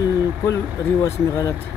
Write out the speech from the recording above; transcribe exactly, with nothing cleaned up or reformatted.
बिल्कुल रिवर्स में गलत।